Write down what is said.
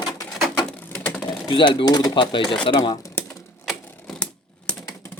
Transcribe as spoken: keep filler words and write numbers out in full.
Evet, güzel bir vurdu patlayıcı hasar ama.